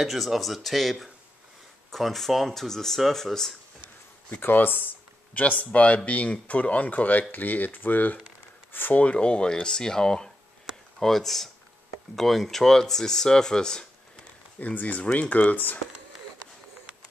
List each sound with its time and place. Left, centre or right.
0.0 s speech: centre
4.4 s a sound: left
5.4 s speech: left
9.0 s speech: left
14.6 s speech: left